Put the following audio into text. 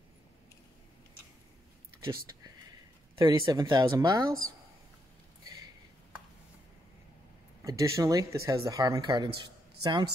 Just 37,000 miles. Additionally, this has the Harman Kardon sound